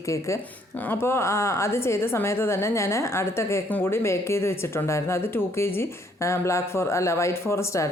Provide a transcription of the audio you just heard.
Cake. അപ്പോൾ അത് ചെയ്ത സമയത്ത് തന്നെ ഞാൻ അടുത്ത കേക്കും കൂടി ബേക്ക് ചെയ്ത് വെച്ചിട്ടുണ്ടായിരുന്നു. അത് 2 kg white forest ആയിരുന്നു.